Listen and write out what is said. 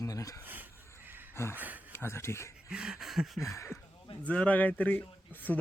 Minute. हां, आता ठीक आहे. जरा काहीतरी.